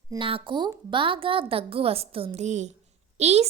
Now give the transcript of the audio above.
నాకు బాగా దగ్గు వస్తుంది. ఈ.